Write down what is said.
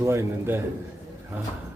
들어와 있는데.